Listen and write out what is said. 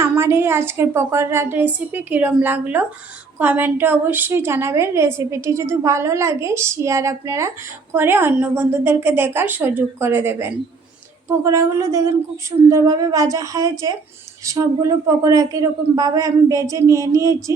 আমার এই আজকের পকোড়ার রেসিপি কীরম লাগলো কমেন্টে অবশ্যই জানাবেন। রেসিপিটি যদি ভালো লাগে শেয়ার আপনারা করে অন্য বন্ধুদেরকে দেখার সুযোগ করে দেবেন। পকোড়াগুলো দেখুন খুব সুন্দরভাবে ভাজা হয়েছে। সবগুলো পকোড়া একই রকমভাবে আমি ভেজে নিয়ে নিয়েছি।